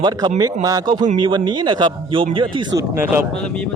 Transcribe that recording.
วัดคำเม็กมาก็เพิ่งมีวันนี้นะครับ โยมเยอะที่สุดนะครับ บารมี